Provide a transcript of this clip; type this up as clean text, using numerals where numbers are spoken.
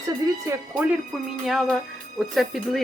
Це дивіться, як колір поміняла оця підлива.